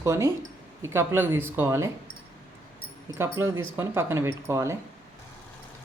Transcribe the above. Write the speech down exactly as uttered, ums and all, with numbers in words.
కొని ఈ కప్పులోకి తీసుకోవాలి. ఈ కప్పులోకి తీసుకొని పక్కన పెట్టుకోవాలి.